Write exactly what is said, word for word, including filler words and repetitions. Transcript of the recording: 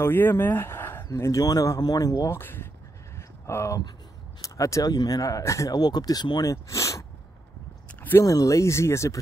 So yeah, man, enjoying a, a morning walk. Um, I tell you, man, I, I woke up this morning feeling lazy as it